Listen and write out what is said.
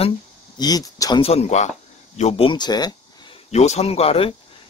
이 전선과 요 몸체, 요 선과를